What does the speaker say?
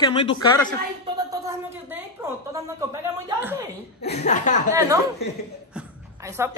Que é mãe do cara, você... Aí todas as mães que eu tenho, pronto. Todas as mães que eu pego é mãe de alguém. É não? Aí só.